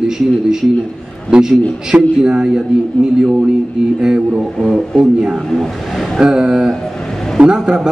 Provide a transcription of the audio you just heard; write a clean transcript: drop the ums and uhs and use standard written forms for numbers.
Decine, decine, decine, centinaia di milioni di euro ogni anno. Un'altra